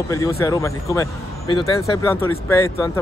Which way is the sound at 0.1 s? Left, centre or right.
Centre.